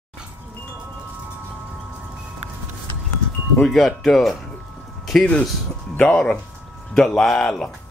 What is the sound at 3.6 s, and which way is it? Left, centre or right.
Speech, centre.